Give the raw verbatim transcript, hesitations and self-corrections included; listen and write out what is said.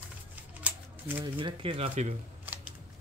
Mira qué rápido.